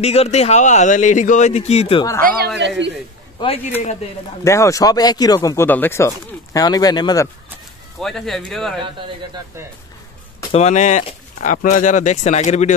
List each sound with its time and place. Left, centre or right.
0.0 s a man's voice: left
2.2 s a man's voice: right
3.3 s a man's voice: left
4.5 s speech: centre
8.0 s speech: centre
10.5 s speech: left